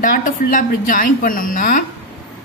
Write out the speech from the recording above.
டாட்டை ஃபுல்லாக இப்படி ஜாயின் பண்ணோம்னா.